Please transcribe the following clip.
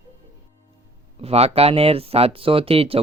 Wankaner 700થી.